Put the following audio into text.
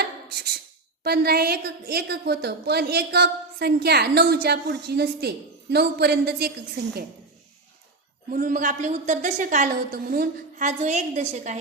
15 हे एकक एकक होतं, पण एकक संख्या 9च्या पुढची नसते, 9 पर्यंतच एकक संख्या आहे. म्हणून मग आपले उत्तर दशक आलं होतं, म्हणून हा जो एक दशक आहे.